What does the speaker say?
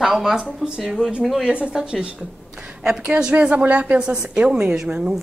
O máximo possível diminuir essa estatística. É porque às vezes a mulher pensa assim, eu mesma não.